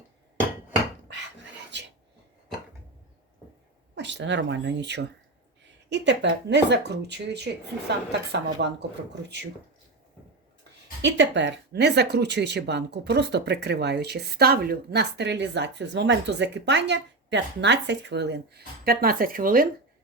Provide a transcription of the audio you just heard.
Гаряче. Бачите, нормально, нічого. І тепер, не закручуючи, цю так само банку прокручу. І тепер, не закручуючи банку, просто прикриваючи, ставлю на стерилізацію з моменту закипання 15 хвилин. 15 хвилин.